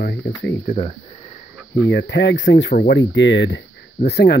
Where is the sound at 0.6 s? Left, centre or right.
Left.